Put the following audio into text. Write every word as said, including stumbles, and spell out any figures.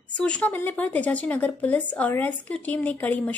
सूचना मिलने पर तेजाजी नगर पुलिस और रेस्क्यू टीम ने कड़ी।